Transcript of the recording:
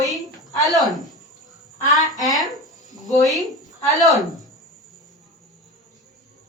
Alone. I am going alone.